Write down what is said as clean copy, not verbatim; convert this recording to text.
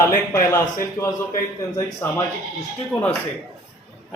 आलेख पाहिला असेल किंवा जो काही त्यांचा एक सामाजिक दृष्टिकोन असेल.